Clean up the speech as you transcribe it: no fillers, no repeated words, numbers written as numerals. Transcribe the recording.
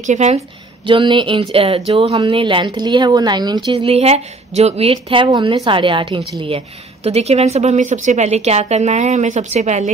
देखिए फ्रेंड्स, जो हमने लेंथ ली है वो 9 इंचेस ली है, जो विड्थ है वो हमने 8.5 इंच ली है। तो देखिए फ्रेंड्स, अब हमें सबसे पहले क्या करना है, हमें सबसे पहले